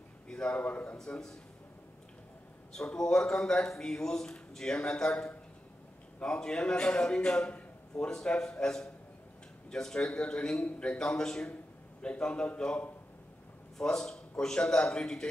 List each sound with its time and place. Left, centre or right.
0.3 s a sound: centre
0.6 s a man's voice: left
0.9 s speech: centre
3.0 s a man's voice: centre
11.0 s a man's voice: centre
13.7 s speech: centre